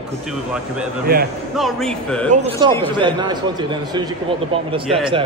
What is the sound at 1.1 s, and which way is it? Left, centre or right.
Speech, right.